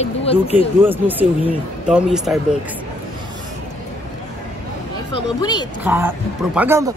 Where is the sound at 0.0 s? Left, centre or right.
Centre.